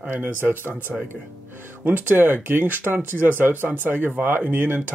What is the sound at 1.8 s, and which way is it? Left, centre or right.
Speech, right.